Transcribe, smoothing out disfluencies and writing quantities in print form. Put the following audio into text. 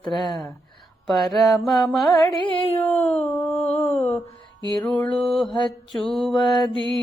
ಪರಮ ಮಡಿಯು ಇರುಳು ಹಚ್ಚುವ.